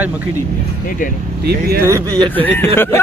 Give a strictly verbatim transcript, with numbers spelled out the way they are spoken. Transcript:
मक्खी D P है। नहीं टेनी। टी पी है। टी पी है।